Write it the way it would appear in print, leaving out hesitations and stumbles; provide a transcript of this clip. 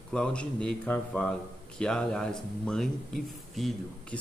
Claudinei Carvalho, que é, aliás, mãe e filho, que